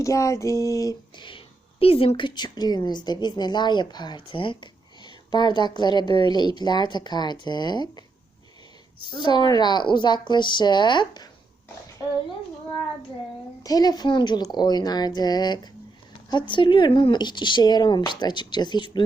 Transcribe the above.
Geldi. Bizim küçüklüğümüzde biz neler yapardık? Bardaklara böyle ipler takardık. Sonra uzaklaşıp Öyle vardı. Telefonculuk oynardık. Hatırlıyorum ama hiç işe yaramamıştı açıkçası. Hiç.